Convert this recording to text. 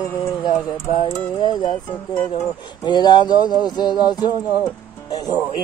Mira que parí, ella se quedó mirándonos se emocionó.